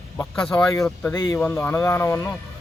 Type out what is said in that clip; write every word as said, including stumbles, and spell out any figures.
ಬೊಕ್ಕಸವಾಗಿರುತ್ತದೆ. ಈ ಒಂದು ಅನುದಾನವನ್ನು.